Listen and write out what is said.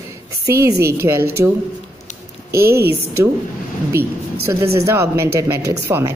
C is equal to A is to B. So this is the augmented matrix format.